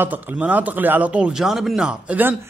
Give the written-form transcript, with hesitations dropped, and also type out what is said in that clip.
المناطق اللي على طول جانب النهر. إذا.